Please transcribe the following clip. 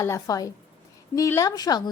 আলাপ হয়। নিলাম।